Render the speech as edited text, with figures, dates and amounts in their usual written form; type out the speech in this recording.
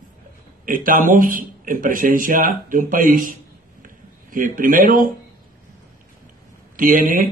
Estamos en presencia de un país que primero tiene